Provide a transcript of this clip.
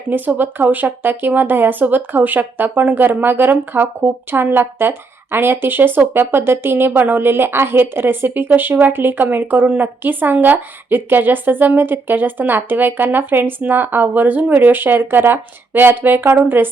चटणीसोबत खाऊ शकता किंवा दह्यासोबत खाऊ शकता, पण गरमागरम खा, खूप छान लागतात आणि अतिशय सोप्या पद्धतीने बनवलेले आहेत. रेसिपी कशी वाटली कमेंट करून नक्की सांगा. जितक्या जास्त जमेल तितक्या जास्त नातेवाईकांना, फ्रेंड्सना आवर्जून व्हिडिओ शेअर करा. वेळात वेळ काढून.